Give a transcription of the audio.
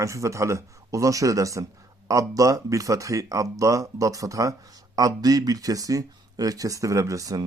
Fethalı. O zaman şöyle dersin. Adda bil fethi, adda dat fetha, addi bil kesi, kesi de verebilirsin.